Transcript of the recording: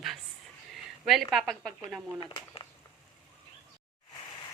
Well, ipapagpag ko na muna to.